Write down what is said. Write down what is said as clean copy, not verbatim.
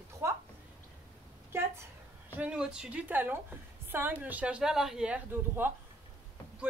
3, 4, genou au-dessus du talon. 5, je cherche vers l'arrière, dos droit. Vous pouvez